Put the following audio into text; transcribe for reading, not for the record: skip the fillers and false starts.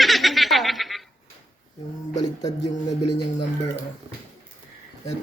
Yung baligtad yung nabili niyang number, oh.